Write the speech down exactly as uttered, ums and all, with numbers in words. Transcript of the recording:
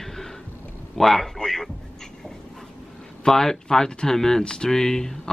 Wow. Five, five to ten minutes. Three.